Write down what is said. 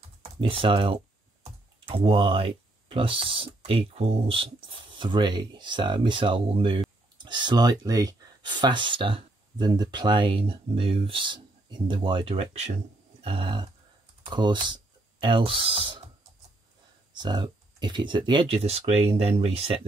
Missile Y plus equals 3. So missile will move slightly faster than the plane moves in the Y direction. Of course, else, so if it's at the edge of the screen, then reset.